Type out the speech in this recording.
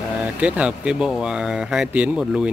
Kết hợp cái bộ hai tiến một lùi.